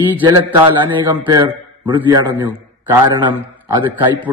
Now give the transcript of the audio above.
ഈ ജലത്താൽ അനേകം പേർ മൃതിയടഞ്ഞു, കാരണം അത്.